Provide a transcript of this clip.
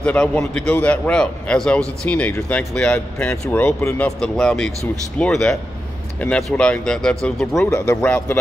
That I wanted to go that route as I was a teenager. Thankfully, I had parents who were open enough that allowed me to explore that, and that's what that's the route that